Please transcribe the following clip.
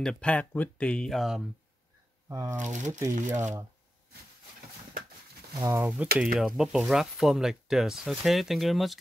The pack with the bubble wrap form like this. Okay, thank you very much.